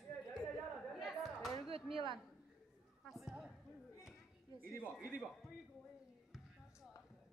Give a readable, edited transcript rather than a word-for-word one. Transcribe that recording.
Very good, Milan. Pass. Yes. Easy ball, easy ball.